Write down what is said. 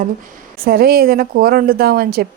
సరే ఏదైనా కూర వండుదాం అని చెప్పి.